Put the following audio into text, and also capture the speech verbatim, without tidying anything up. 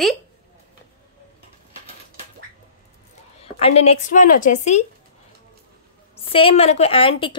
And next one వచ్చేసి same మనకు antique.